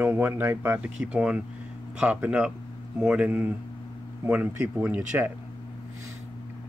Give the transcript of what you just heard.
Don't want Nightbot to keep on popping up more than people in your chat.